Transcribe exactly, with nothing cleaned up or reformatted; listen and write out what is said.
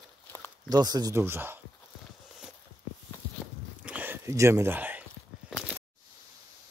Dosyć duża. Idziemy dalej.